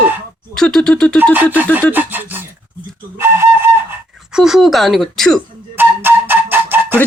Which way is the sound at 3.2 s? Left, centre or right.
Right.